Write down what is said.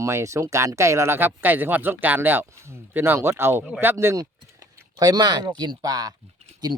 ใหม่สงกรานต์ใกล้แล้วล่ะครับ ใกล้สิฮอดสงกรานต์แล้ว พี่น้องอดเอาแป๊บหนึ่ง ค่อยมากินปลา กิน